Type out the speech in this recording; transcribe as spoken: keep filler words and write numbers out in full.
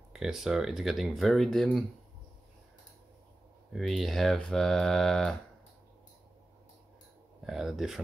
Okay, so it's getting very dim. We have uh, uh, the different.